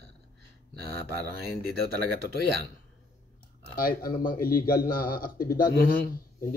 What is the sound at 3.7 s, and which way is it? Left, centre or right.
Speech, left.